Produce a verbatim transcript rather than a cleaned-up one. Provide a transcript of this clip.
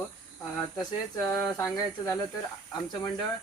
अ, तसेच अ, सांगायचं झालं तर आमचं मंडळ.